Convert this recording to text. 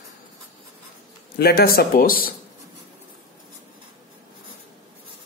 Let us suppose